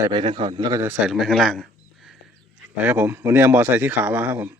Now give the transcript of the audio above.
ส่ไปนั่นก่อนแล้วก็จะใส่ลงไปข้างล่าง ไปครับผมวันนี้เอามอไซค์ที่ขาวมาครับผม